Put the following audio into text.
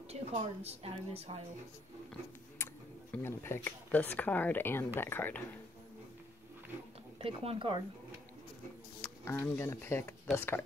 Two cards out of his pile. I'm going to pick this card and that card. Pick one card. I'm going to pick this card.